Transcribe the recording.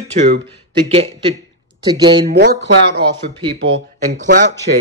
YouTube to gain more clout off of people and clout chase.